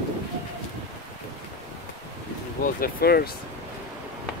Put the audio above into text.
It was the first.